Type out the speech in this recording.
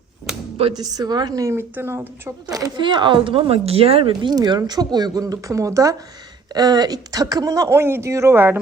Body'si var. Name It'ten aldım. Çok da Efe'ye aldım ama giyer mi bilmiyorum. Çok uygundu Puma'da. Takımına 17 euro verdim.